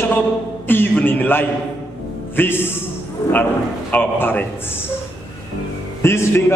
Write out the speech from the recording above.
Even in life, these are our parents. These fingers.